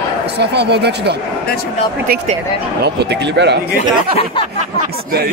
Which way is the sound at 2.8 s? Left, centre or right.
Right.